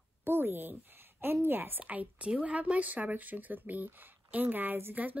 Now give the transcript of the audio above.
Bullying. And yes, I do have my Starbucks drinks with me. And guys, you guys